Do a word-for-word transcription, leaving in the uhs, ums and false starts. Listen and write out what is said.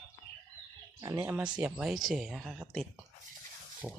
อันนี้เอามาเสียบไว้เฉยนะคะ ก็ติด โอ้